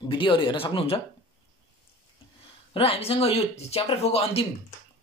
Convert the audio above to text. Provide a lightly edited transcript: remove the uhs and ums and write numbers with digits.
भिडियोहरू हेर्न सक्नुहुन्छ। र हामीसँग यो च्याप्टर 4को अन्तिम।